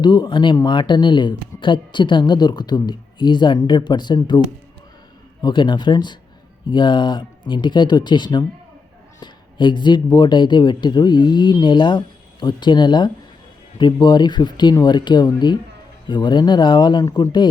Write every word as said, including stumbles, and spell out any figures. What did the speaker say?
అనే మాటనే లేదు, ఖచ్చితంగా దొరుకుతుంది. Is hundred percent true. ఓకేనా ఫ్రెండ్స్? ఇక ఇంటికైతే వచ్చేసినాం. ఎగ్జిట్ బోర్డ్ అయితే పెట్టిర్రు. ఈ నెల వచ్చే నెల ఫిబ్రవరి ఫిఫ్టీన్ వరకే ఉంది. ఎవరైనా రావాలనుకుంటే.